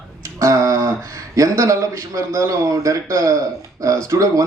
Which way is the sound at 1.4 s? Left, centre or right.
Right.